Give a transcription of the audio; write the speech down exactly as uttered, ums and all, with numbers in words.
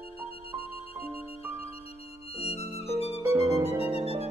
(no speech)